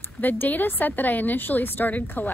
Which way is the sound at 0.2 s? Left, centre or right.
Left.